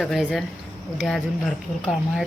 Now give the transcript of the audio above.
सगळेजण. उद्या अजून भरपूर कामं आहेत.